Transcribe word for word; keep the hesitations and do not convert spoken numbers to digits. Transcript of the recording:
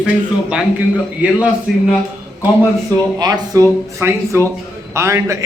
Defence, banking ಎಲ್ಲ ಸ್ಟ್ರೀಮ್ನ, commerce, arts, science and.